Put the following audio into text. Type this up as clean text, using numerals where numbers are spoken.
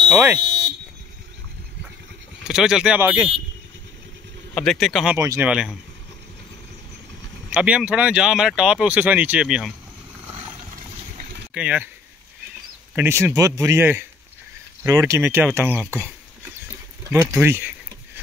ओए तो चलो चलते हैं अब आगे, अब देखते हैं कहाँ पहुँचने वाले हैं हम। अभी हम थोड़ा ना जहाँ हमारा टॉप है उससे थोड़ा नीचे अभी हम। क्या यार कंडीशन बहुत बुरी है रोड की, मैं क्या बताऊँ आपको, बहुत बुरी है।